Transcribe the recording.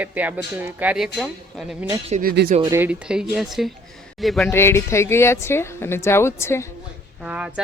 તે આ બધો કાર્યક્રમ. અને મીનાક્ષી દીદી જો રેડી થઈ ગયા છે, દીદી પણ રેડી થઈ ગયા છે અને જવું જ છે. હા.